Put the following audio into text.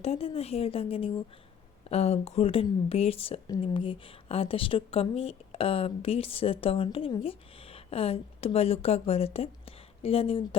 ಅದೇ ನಾನು ಹೇಳ್ದಂಗೆ ನೀವು ಗೋಲ್ಡನ್ ಬೀಡ್ಸ್ ನಿಮಗೆ ಆದಷ್ಟು ಕಮ್ಮಿ ಬೀಡ್ಸ್ ತೊಗೊಂಡ್ರೆ ನಿಮಗೆ ತುಂಬ ಲುಕ್ಕಾಗಿ ಬರುತ್ತೆ. ಇಲ್ಲ ನೀವು.